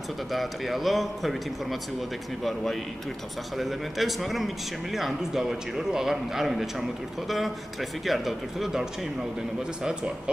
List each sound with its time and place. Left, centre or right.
0.3 s a man's voice: centre